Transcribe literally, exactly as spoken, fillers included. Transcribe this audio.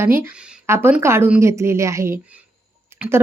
ठिकाणी आपण काढून घेतलेले आहे. तर.